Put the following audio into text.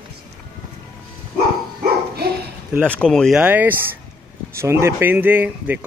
Las comodidades son depende de